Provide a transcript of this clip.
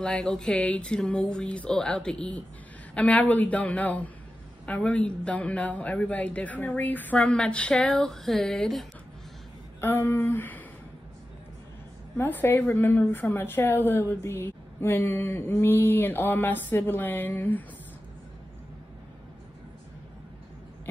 Like, okay, to the movies or out to eat. I mean, I really don't know. I really don't know. Everybody different. Memory from my childhood. My favorite memory from my childhood would be when me and all my siblings.